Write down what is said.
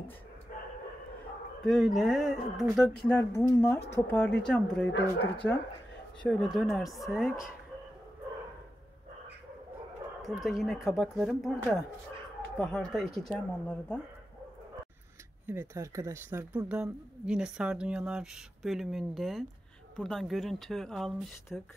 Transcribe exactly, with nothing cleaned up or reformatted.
Böyle buradakiler bunlar. Toparlayacağım, burayı dolduracağım. Şöyle dönersek. Burada yine kabaklarım burada. Baharda ekeceğim onları da. Evet arkadaşlar, buradan yine sardunyalar bölümünde buradan görüntü almıştık.